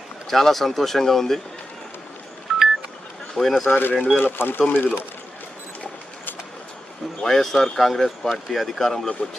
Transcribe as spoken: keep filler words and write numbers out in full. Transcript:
చాలా సంతోషంగా ఉంది. పోయినసారి రెండు వేల పంతొమ్మిదిలో వైఎస్ఆర్ కాంగ్రెస్ పార్టీ అధికారంలోకి వచ్చింది.